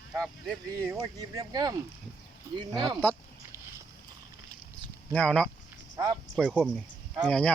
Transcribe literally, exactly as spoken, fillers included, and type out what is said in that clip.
ครับเรียบดีว่ากีบเรียบงามยืนงาม ตัด ยาวเนาะ ครับ กล้วยคมนี่ ครับ เนี่ยยาว